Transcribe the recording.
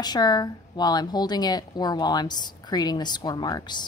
Pressure while I'm holding it or while I'm creating the score marks.